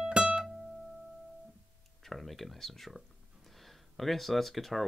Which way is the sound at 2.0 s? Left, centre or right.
Centre.